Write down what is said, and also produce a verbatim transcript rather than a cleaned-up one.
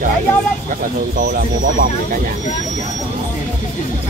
Rất là thương cô là mua bó bông này cả nhà.